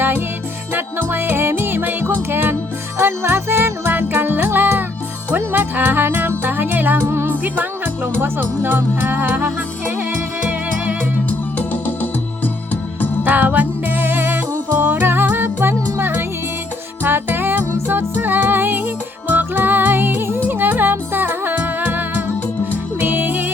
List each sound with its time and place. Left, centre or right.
0.7 s music: right
11.3 s music: left
13.2 s music: right